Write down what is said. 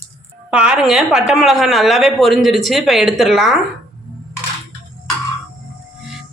பாருங்கள், பட்டை மிளகா நல்லாவே பொரிஞ்சிருச்சு. இப்போ எடுத்துடலாம்.